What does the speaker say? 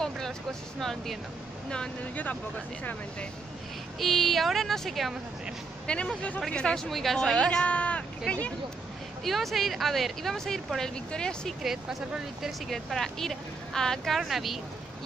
Compra las cosas, no lo entiendo. No, yo tampoco, sinceramente. Y ahora no sé qué vamos a hacer. Tenemos dos opciones. Porque estamos muy cansadas. O ir a... ¿Qué calle? Íbamos a ir, a ver, íbamos a ir por el Victoria's Secret, pasar por el Victoria's Secret para ir a Carnaby.